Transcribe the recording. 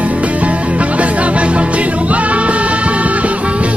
A festa vai continuar.